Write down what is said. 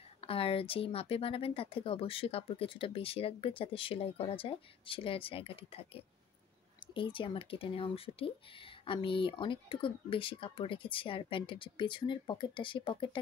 আর যেই মাপে বানাবেন তার থেকে অবশ্যই কাপড় কিছুটা বেশি রাখবেন যাতে সেলাই করা যায়, সেলাইয়ের জায়গাটি থাকে। এই যে আমার কেটে নেওয়া অংশটি, আমি অনেকটুকু বেশি কাপড় রেখেছি। আর প্যান্টের যে পেছনের পকেটটা, সেই পকেটটা।